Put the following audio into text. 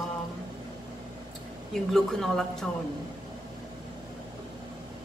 Yung gluconolactone.